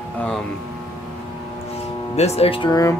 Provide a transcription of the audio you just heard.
This extra room.